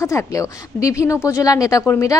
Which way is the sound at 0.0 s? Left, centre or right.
Left.